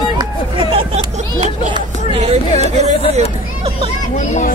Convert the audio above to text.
Get ready for you.